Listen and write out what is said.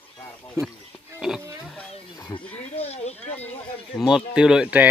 Một tiểu đội trẻ.